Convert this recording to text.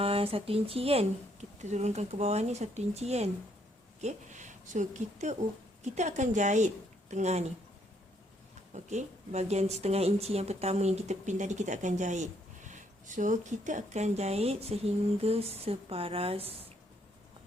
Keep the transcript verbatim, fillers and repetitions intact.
Satu inci kan. Kita turunkan ke bawah ni satu inci kan. Okey. So kita kita akan jahit tengah ni. Okey, bahagian setengah inci yang pertama yang kita pin tadi kita akan jahit. So kita akan jahit sehingga separas.